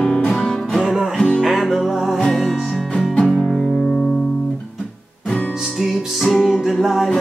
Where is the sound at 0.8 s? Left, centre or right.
Centre.